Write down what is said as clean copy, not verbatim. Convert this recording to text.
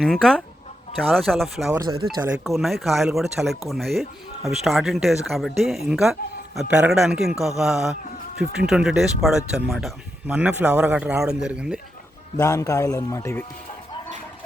ఇంకా చాలా చాలా ఫ్లవర్స్ అయితే చాలా ఎక్కువ ఉన్నాయి, కాయలు కూడా చాలా ఎక్కువ ఉన్నాయి. అవి స్టార్టింగ్ స్టేజ్ కాబట్టి ఇంకా అవి పెరగడానికి ఇంకొక 15-20 డేస్ పడవచ్చు అనమాట. మొన్నే ఫ్లవర్ గట్రా రావడం జరిగింది, దాని కాయలు అనమాట ఇవి.